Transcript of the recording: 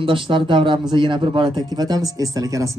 Qarindoshlar davramizga yana bir bora taklif etamiz esdalik rasm.